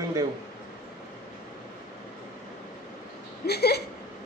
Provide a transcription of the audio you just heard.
देऊ।